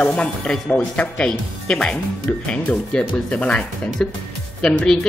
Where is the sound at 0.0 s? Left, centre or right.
Centre.